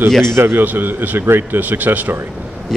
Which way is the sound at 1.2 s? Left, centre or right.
Right.